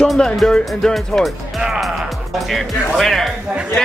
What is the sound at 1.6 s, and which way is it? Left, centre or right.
Speech, centre.